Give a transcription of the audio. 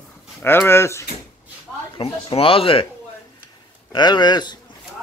Elvis! Komm, komm raus! Elvis!